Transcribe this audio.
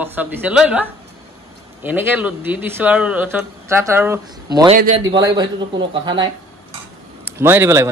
চব দিছে, লৈ লোৱা। এনেকৈ দি দিছোঁ আৰু তাত আৰু ময়ে যে দিব লাগিব সেইটোতো কোনো কথা নাই, ময়ে দিব লাগিব।